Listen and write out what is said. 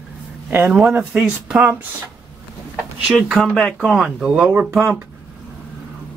And one of these pumps should come back on, the lower pump.